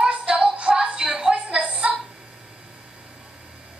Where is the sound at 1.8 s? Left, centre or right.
Centre.